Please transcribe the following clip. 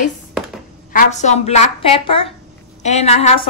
Have some black pepper, and I have some.